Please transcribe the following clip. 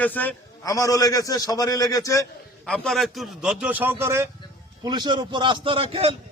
লেগেছে, আমারও লেগেছে, সবারই লেগেছে। আপনারা একটু ধৈর্য সহকারে পুলিশের উপর আস্থা রাখেন।